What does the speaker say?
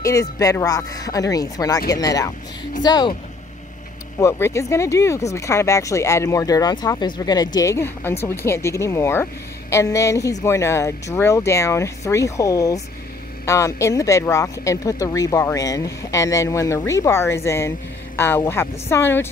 It is bedrock underneath. We're not getting that out. So what Rick is gonna do, because we kind of actually added more dirt on top, is we're gonna dig until we can't dig anymore. And then he's going to drill down 3 holes in the bedrock and put the rebar in. And then when the rebar is in, we'll have the sonotubes.